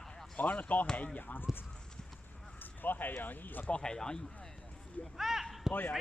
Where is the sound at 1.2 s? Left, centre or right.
Left.